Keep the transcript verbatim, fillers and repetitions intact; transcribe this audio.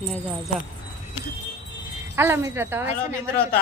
ને જો જો. હાલો મિત્રો, તો હવે છે ને મિત્રો, તો.